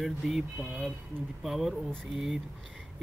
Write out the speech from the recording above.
The power of a.